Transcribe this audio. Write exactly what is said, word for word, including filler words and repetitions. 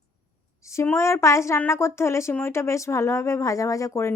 সিমইয়ের পায়েস রান্না করতে হলে সিমইটা বেশ ভালোভাবে ভাজা ভাজা করে।